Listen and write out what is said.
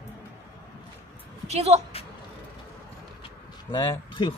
平坐。来退。